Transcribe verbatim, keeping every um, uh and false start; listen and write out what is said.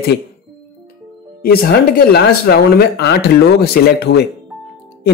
थे। इस हंट के लास्ट राउंड में आठ लोग सिलेक्ट हुए।